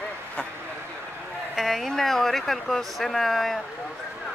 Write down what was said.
Είναι ο ορείχαλκος ένα